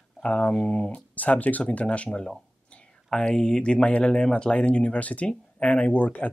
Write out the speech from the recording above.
subjects of international law. I did my LLM at Leiden University, and I work at